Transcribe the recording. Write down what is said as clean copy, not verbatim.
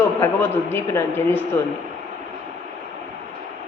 భగవద్ ఉద్దీపన జనిస్తోంది.